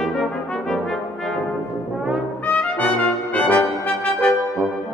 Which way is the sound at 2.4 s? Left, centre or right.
Left.